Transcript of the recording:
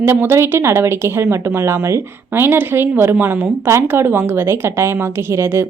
இந்த முதலீட்டு நடவடிக்கைகள் மட்டுமல்லாமல் மைனர்களின் வருமானமும் பான் கார்டு வாங்குவதை கட்டாயமாக்குகிறது.